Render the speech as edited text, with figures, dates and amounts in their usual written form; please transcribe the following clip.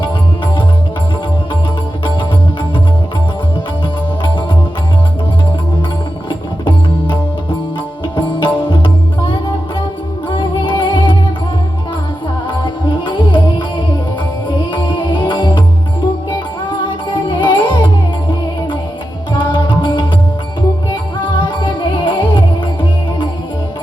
परब्रह्म हे भक्तासाठी, मुके ठाकले भीमे काठी, मुके ठाकले भीमे.